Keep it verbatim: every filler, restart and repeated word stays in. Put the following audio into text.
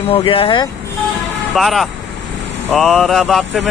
हो गया है बारह और अब आपसे मैं।